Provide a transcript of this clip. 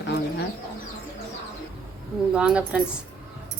வாங்க. வாங்க ஃப்ரெண்ட்ஸ்.